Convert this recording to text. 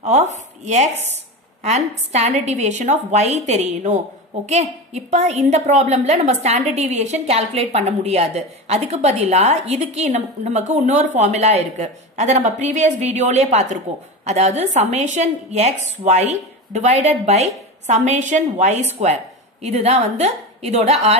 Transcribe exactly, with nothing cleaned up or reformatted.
Of X and standard deviation of Y தெரியணும். Okay, இப்போ இந்த ப்ராப்ளம்ல நம்ம standard deviation calculate பண்ண முடியாது. அதுக்கு பதிலா இதுக்கு நமக்கு இன்னொரு ஃபார்முலா இருக்கு. அதை நம்ம ப்ரீவியஸ் வீடியோலயே பார்த்திருக்கோம். அதாவது summation X Y divided by summation Y square. இதுதான் வந்து இதோட.